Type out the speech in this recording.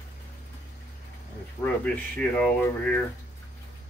Just rub this shit all over here.